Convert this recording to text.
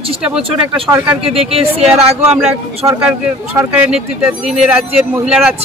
25টা বছর একটা সরকারকে দেখে এসেছি, এর আগেও আমরা সরকারের নেতৃত্বাধীনে রাজ্যের মহিলারা।